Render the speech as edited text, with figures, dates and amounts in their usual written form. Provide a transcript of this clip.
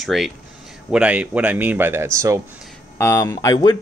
What I mean by that. So I would